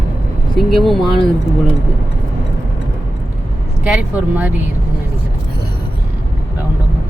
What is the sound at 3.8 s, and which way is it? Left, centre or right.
Speech, centre.